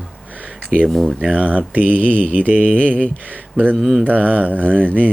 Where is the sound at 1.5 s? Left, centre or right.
Right.